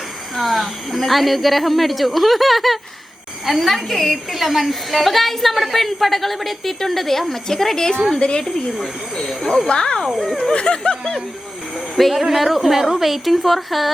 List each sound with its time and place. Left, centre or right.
0.3 s a woman's voice: centre
8.2 s speech: left
9.6 s speech: left
10.2 s speech: centre
10.5 s speech: left
11.9 s a woman's voice: centre